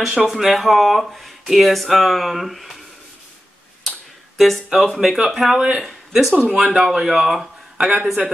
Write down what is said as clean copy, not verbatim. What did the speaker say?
Show from that haul is this e.l.f. makeup palette. This was $1, y'all. I got this at the